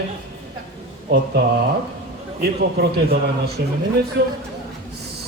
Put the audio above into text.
Отак. І покрути давай нашу іменинницю.